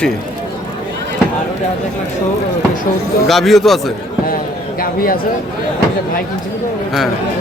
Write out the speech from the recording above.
আর ওটা হচ্ছে 1,70,000। গাভিও তো আছে। হ্যাঁ, গাভি আছে, একটা ভাই কিনছিল তো। হ্যাঁ।